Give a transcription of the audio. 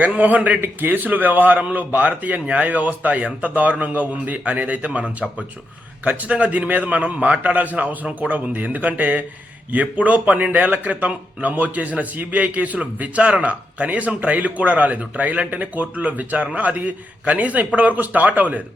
జగన్మోహన్ రెడ్డి కేసుల వ్యవహారంలో భారతీయ న్యాయ వ్యవస్థ ఎంత దారుణంగా ఉంది అనేది అయితే మనం చెప్పొచ్చు. ఖచ్చితంగా దీని మీద మనం మాట్లాడాల్సిన అవసరం కూడా ఉంది. ఎందుకంటే ఎప్పుడో 12 ఏళ్ల క్రితం నమోదు చేసిన సిబిఐ కేసుల విచారణ కనీసం ట్రయల్కి కూడా రాలేదు. ట్రయల్ అంటేనే కోర్టుల్లో విచారణ, అది కనీసం ఇప్పటివరకు స్టార్ట్ అవ్వలేదు.